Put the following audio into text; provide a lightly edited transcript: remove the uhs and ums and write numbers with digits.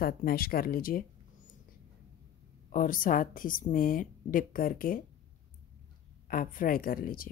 साथ मैश कर लीजिए और साथ इसमें डिप करके आप फ्राई कर लीजिए।